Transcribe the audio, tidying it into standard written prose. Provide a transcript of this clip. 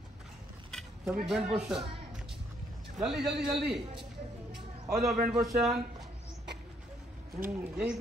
सभी bend posture, जल्दी जल्दी जल्दी हो जाओ बेंड पोस्चर। यही।